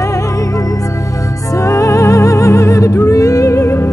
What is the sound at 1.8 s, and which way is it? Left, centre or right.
Music, left.